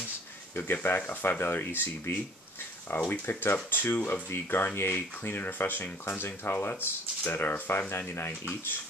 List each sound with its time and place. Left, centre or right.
0.8 s speech: left